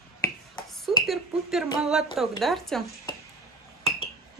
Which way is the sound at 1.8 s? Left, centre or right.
Centre.